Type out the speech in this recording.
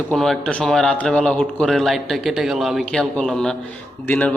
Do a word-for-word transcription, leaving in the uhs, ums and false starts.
কোনো একটা সময় রাত্রেবেলা হুট করে লাইটটা কেটে গেল, আমি খেয়াল করলাম না। দিনের।